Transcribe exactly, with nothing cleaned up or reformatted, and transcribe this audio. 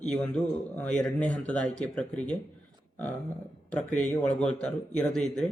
ಈ ಒಂದು ಆ, ಎರಡನೇ ಹಂತದ ಆಯ್ಕೆ ಪ್ರಕ್ರಿಯೆಗೆ ಆ, ಪ್ರಕ್ರಿಯೆಗೆ ಒಳಗೊಳ್ತಾರೆ. ಇರದೇ ಇದ್ದರೆ.